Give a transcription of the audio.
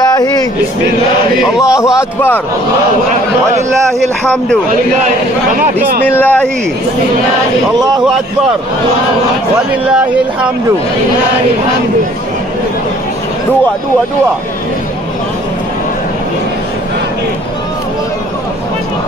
Bismillah. Allahu Akbar. Walillahil hamdu. Bismillah. Allahu Akbar. Walillahil hamdu. Dua, dua, dua.